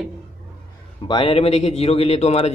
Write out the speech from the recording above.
Binary में देखिए 0 के लिए तो हमारा।